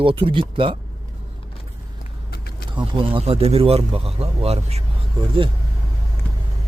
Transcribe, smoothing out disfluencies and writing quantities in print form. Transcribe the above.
Otur git la. Tamponun altında demir var mı bak la? Varmış bak, gördü.